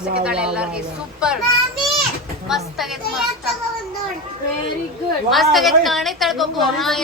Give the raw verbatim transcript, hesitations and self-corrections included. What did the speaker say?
ಎಲ್ಲಾರ್ಗೆ super, ಮಸ್ತ್ ಆಗೈತ್, ಮಸ್ತ್. ವೆರಿ ಗುಡ್, ಮಸ್ತ್ ಆಗೈತ್. ಕಾಣೈತಾಳ ಬಬ್ಬು. ಹಾ.